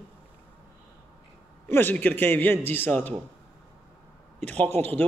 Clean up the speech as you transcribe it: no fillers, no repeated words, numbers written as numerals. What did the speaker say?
Imagine quelqu'un il vient et te dit ça à toi. Il te rencontre.